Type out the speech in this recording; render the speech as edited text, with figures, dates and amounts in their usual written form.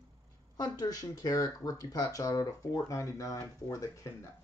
Hunter Shinkaruk, rookie patch auto to 499 for the Canucks.